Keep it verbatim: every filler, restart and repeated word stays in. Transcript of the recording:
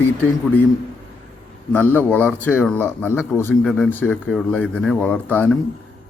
തീറ്റയും കുടിയും നല്ല വളർച്ചയുള്ള, നല്ല ക്രോസിംഗ് ടെൻഡൻസിയൊക്കെയുള്ള ഇതിനെ വളർത്താനും.